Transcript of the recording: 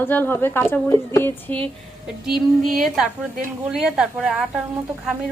ঝাল হবে। কাঁচামরিচ দিয়েছি, ডিম দিয়ে তারপরে দেন গলিয়ে তারপরে আটার মতো খামির।